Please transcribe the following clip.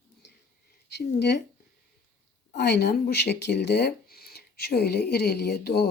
Şimdi aynen bu şekilde şöyle ileriye doğru.